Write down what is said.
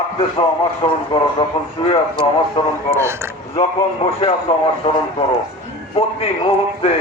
হাঁটতেছো আমার স্মরণ করো, যখন শুয়ে আছো আমার স্মরণ করো, যখন বসে আছো আমার স্মরণ করো। প্রতি মুহূর্তে।